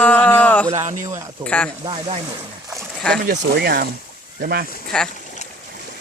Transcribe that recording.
นิ้วเวลานิ้วอะถู ค่ะ เนี่ยได้หมดไง ค่ะ แล้วมันจะสวยงามใช่ไหม ค่ะ